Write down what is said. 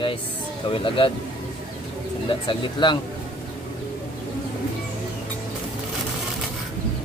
Guys, kawil agad. Saglit lang.